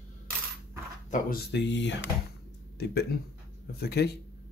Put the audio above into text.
That was the bitting of the key.